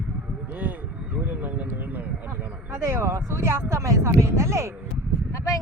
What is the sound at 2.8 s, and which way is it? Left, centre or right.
Speech, right.